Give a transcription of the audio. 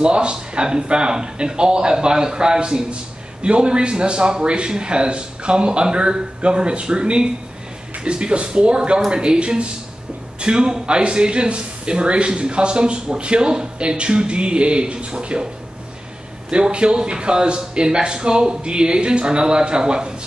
Lost have been found, and all at violent crime scenes. The only reason this operation has come under government scrutiny is because 4 government agents, 2 ICE agents, Immigrations and Customs, were killed, and 2 DEA agents were killed. They were killed because in Mexico, DEA agents are not allowed to have weapons.